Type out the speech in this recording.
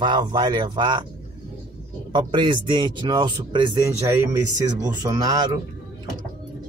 Vai levar. Para presidente, nosso presidente Jair Messias Bolsonaro.